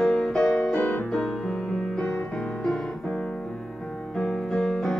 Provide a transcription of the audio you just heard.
(no speech)